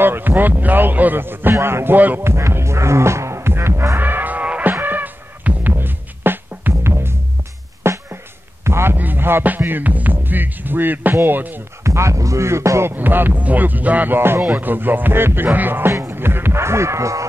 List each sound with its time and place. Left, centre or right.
0.0 s a man's voice: right
2.0 s music: right
2.2 s music: right
4.0 s music: right
6.7 s music: right
8.6 s a sound: right
8.9 s music: right
9.6 s a man's voice: right
11.8 s music: right
12.9 s a man's voice: right
15.9 s music: right
16.2 s a sound: right